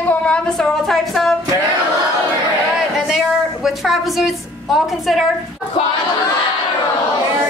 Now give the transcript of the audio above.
And rhombus are all types of? Parallelogram. Good. And they are, with trapezoids, all considered? Quadrilateral.